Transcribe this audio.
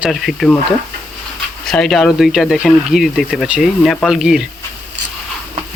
4 ফিটের মতো। সাইডে আরও দুইটা দেখেন গির দেখতে পাচ্ছি, নেপাল গির।